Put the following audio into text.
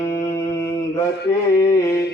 गती.